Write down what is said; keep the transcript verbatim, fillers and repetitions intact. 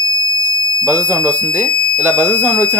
Buzzer sound వస్తుంది. ఇలా buzzer sound వచ్చిన.